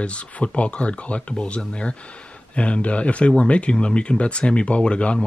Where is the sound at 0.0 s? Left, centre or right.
Left.